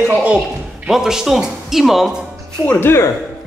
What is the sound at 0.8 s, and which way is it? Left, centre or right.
Speech, centre.